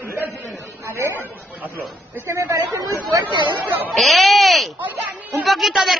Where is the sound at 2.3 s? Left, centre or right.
Right.